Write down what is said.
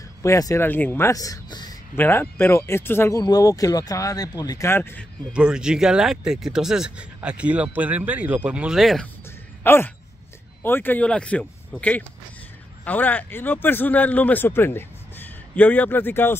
Puede ser alguien más, ¿verdad? Pero esto es algo nuevo que lo acaba de publicar Virgin Galactic. Entonces aquí lo pueden ver y lo podemos leer. Ahora, hoy cayó la acción, ¿ok? Ahora, en lo personal no me sorprende. Yo había platicado